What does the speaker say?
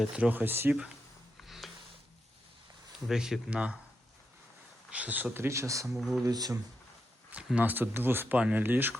Трьох осіб. Вихід на 600-річчя саму вулицю. У нас тут двоспальне ліжко.